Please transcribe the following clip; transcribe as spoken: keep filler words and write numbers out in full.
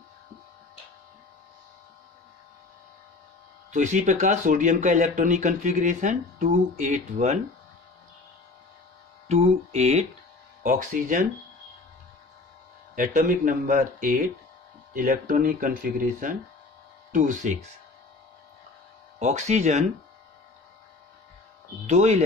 तो इसी प्रकार सोडियम का electronic configuration two eight one two eight, oxygen atomic number eight, electronic configuration two six. Oxygen दो।